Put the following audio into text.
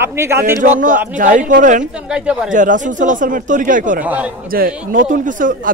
এর জন্য যাই করেন যে রাসূল সাল্লাল্লাহু আলাইহি ওয়াসাল্লামের তরিকায় করেন, যে নতুন কিছু।